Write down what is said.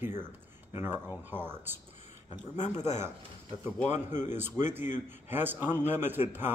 Here in our own hearts. And remember that the one who is with you has unlimited power.